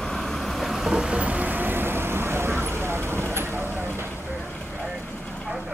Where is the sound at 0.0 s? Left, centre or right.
Centre; by 4.1 s right.